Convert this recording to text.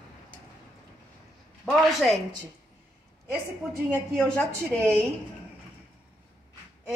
Bom, gente, esse pudim aqui eu já tirei.